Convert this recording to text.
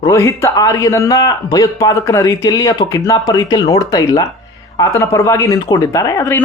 ರೋಹಿತ್ ಆರ್ಯನನ್ನ ಭಯೋತ್ಪಾದಕನ ರೀತಿಯಲ್ಲಿ ಅಥವಾ ಕಿಡ್ನಾಪರ್ ರೀತಿಯಲ್ಲಿ ನೋಡ್ತಾ ಇಲ್ಲ, ಆತನ ಪರವಾಗಿ ನಿಂತ್ಕೊಂಡಿದ್ದಾರೆ. ಆದರೆ.